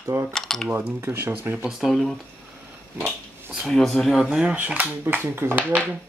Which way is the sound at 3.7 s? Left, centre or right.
Centre.